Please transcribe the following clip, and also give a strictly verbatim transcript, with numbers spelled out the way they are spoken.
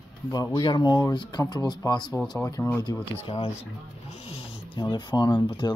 But we got them all as comfortable as possible. It's all I can really do with these guys. And, you know, they're fun, but they're